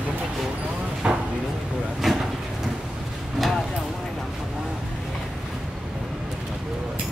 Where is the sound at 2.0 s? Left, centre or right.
Centre.